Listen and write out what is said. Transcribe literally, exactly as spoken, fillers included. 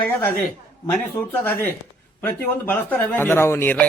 ಅದೇ, ಮನೆ ಸೂಟ್ಸೋದು ಅದೇ, ಪ್ರತಿಯೊಂದು ಬಳಸ್ತಾರೆ ಅವೇ. ಅಂದ್ರ ಅವು ನೀರ್ನಾಗ.